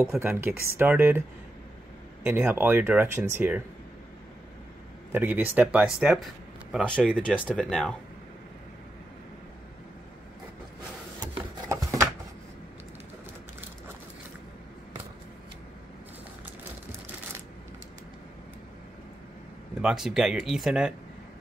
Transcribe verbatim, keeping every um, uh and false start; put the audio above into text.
Click on Get Started, and you have all your directions here. That'll give you step by step, but I'll show you the gist of it now. In the box you've got your Ethernet.